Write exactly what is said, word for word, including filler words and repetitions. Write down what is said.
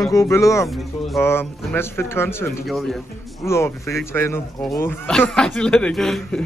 Gode billeder og en masse fedt content. Det gjorde vi, ja. Udover at vi fik ikke trænet overhovedet. Nej, slet ikke.